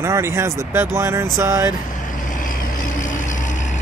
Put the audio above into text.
It already has the bed liner inside.